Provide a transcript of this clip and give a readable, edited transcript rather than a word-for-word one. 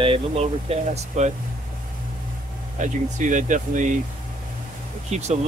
A little overcast, but as you can see, that definitely keeps a